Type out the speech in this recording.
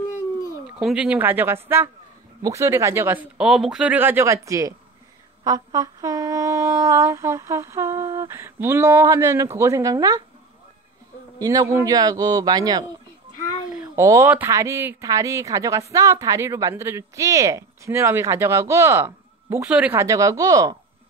공주님 가져갔어? 목소리 가져갔어. 목소리 가져갔지? 하하하, 하하하. 문어 하면은 그거 생각나? 인어공주하고 마녀. 다리 가져갔어? 다리로 만들어줬지? 지느러미 가져가고, 목소리 가져가고.